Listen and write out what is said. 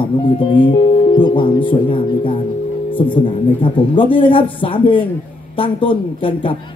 ความร่วมมือตรงนี้เพื่อความสวยงามในการสนุกสนานนะครับผมรอบนี้นะครับ3เพลงตั้งต้นกันกับ